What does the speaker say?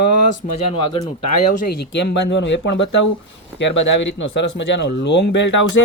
સરસ મજાનું આગળનું ટાઈ આવશે, જે કેમ બાંધવાનું એ પણ બતાવું. ત્યારબાદ આવી રીતનો સરસ મજાનો લોંગ બેલ્ટ આવશે.